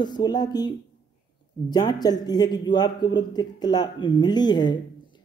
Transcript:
16 की जांच चलती है कि जो आपके विरुद्ध इत्तला मिली है।